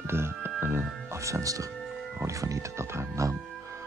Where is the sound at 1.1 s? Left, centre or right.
Right.